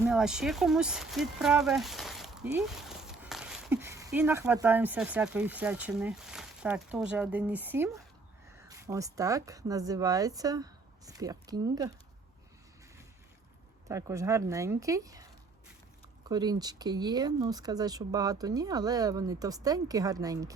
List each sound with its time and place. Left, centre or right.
0.0 s speech: centre
13.8 s speech: centre